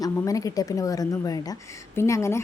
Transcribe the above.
അമ്മമ്മേനെ കിട്ടിയാൽ പിന്നെ വേറൊന്നും വേണ്ട. പിന്നെ അങ്ങനെ.